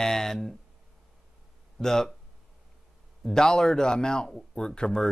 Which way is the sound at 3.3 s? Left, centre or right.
Centre.